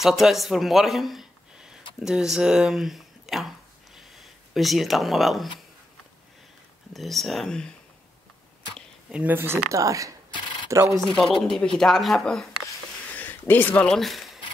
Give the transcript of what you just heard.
Het thuis is voor morgen. Dus ja, we zien het allemaal wel. Dus en Muffe zit daar. Trouwens, die ballon die we gedaan hebben. Deze ballon.